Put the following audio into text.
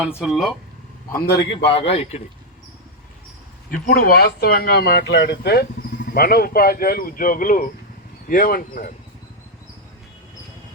మనసుల్లో అందరికీ బాగా ఎక్కినాయి. ఇప్పుడు వాస్తవంగా మాట్లాడితే మన ఉపాధ్యాయులు, ఉద్యోగులు ఏమంటున్నారు?